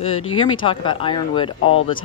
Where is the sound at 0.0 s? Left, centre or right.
Centre.